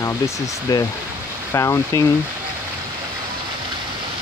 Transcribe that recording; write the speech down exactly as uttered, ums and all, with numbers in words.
Now this is the fountain.